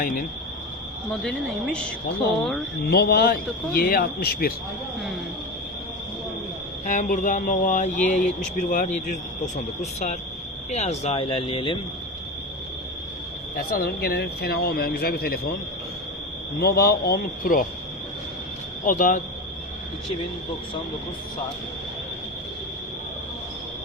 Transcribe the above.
Modeli neymiş? Vallahi Core Nova Octa-core mu? Y61. Hem burada Nova Y71 var, 799 SAR. Biraz daha ilerleyelim. Ya sanırım gene fena olmayan güzel bir telefon. Nova 10 Pro. O da 2099 SAR.